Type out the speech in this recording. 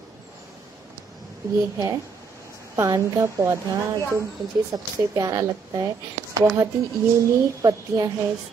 ये है पान का पौधा जो मुझे सबसे प्यारा लगता है। बहुत ही यूनिक पत्तियां हैं।